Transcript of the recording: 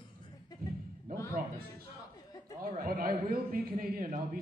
No promises. All right. But I will be Canadian and I'll be